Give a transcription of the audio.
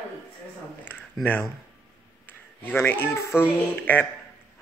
Or something. No. You're going to eat food at.